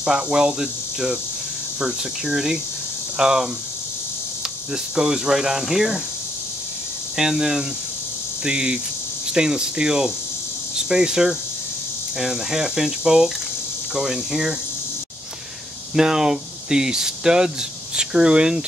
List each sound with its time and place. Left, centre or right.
0.0 s speech: centre
4.9 s speech: centre
7.2 s speech: centre
8.5 s cricket: centre
9.3 s speech: centre
15.9 s speech: centre